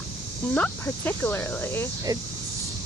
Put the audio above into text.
Not particularly. It's.